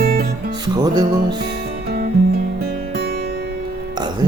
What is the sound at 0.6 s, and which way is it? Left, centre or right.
Speech, centre.